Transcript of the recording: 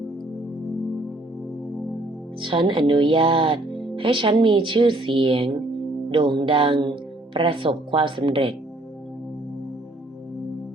ฉันอนุญาตให้ฉันมีชื่อเสียง โด่งดัง ประสบความสำเร็จ